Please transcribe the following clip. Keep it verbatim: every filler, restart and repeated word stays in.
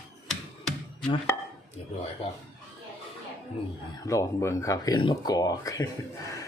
นะเรียบร้อยครับ นี่ลองเบิ่งครับเห็นมะกอก